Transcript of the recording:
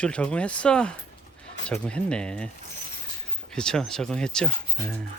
줄 적응했어? 적응했네. 그쵸? 적응했죠? 예.